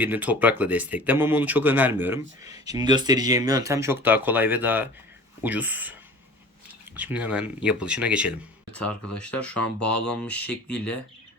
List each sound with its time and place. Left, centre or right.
0.0 s speech: centre
8.8 s speech: left
9.4 s speech: centre